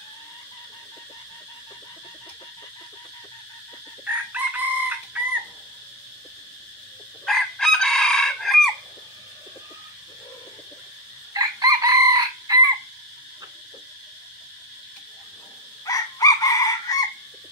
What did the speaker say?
(no speech)